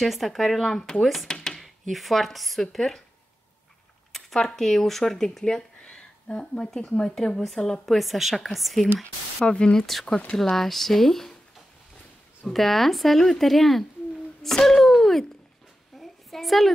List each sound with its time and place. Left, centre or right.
0.0 s speech: centre
1.6 s speech: centre
4.4 s speech: centre
9.5 s speech: left
10.5 s speech: centre
12.4 s speech: centre
16.0 s a sound: centre